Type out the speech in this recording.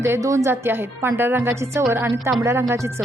दोन जाती आहेत, पांढऱ्या रंगाची चवर आणि तांबड्या रंगाची चवर.